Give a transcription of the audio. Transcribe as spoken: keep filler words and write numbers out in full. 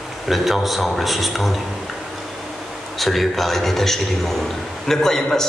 Le temps semble suspendu. Ce lieu paraît détaché du monde. Ne croyez pas.